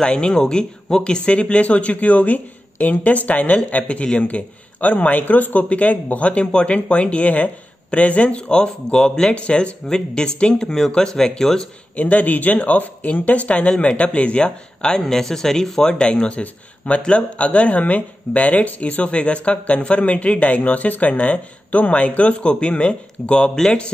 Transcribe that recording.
Lining होगी वो किससे रिप्लेस हो चुकी होगी? इंटेस्टाइनल एपिथेलियम के। और माइक्रोस्कोपी का एक बहुत इंपॉर्टेंट पॉइंट ये है, presence of goblet cells with distinct mucus vacuoles in the region of intestinal metaplasia are necessary for diagnosis. मतलब अगर हमें बैरेट्स इसोफेगस का कंफर्मेटरी डायग्नोसिस करना है तो माइक्रोस्कोपी में गॉबलेट